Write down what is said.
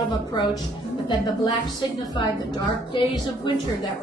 Approached, but then the black signified the dark days of winter that